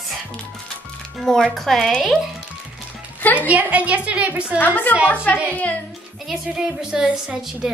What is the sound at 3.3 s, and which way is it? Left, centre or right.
A woman's voice, right.